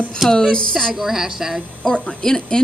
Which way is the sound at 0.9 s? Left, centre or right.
Centre.